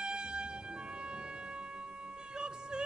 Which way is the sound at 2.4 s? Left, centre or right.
Right.